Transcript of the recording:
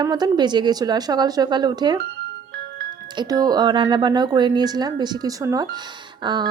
মতন বেজে গেছিলো। আর সকাল সকাল উঠে একটু রান্নাবান্নাও করে নিয়েছিলাম, বেশি কিছু নয়।